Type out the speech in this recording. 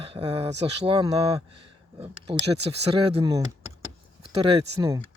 Зайшла на, получається, всередину, в торець, ну,